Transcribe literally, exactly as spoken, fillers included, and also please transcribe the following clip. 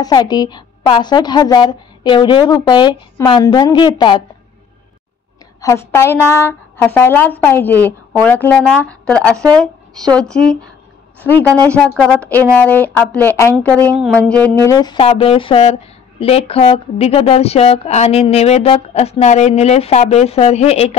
साठी पासष्ट हजार एवढे रुपये मानधन घेतात. हसताय ना? हसायलाच पाहिजे. ओळखलं ना? तर असे शोची श्री गणेशा करत येणारे आपले अँकरिंग म्हणजे निलेश साबळे सर. लेखक, दिग्दर्शक आणि निवेदक असणारे निलेश साबळे सर हे एका.